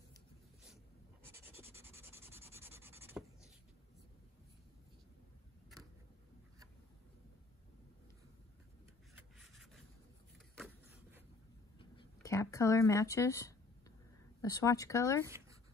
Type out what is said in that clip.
Cap color matches the swatch color.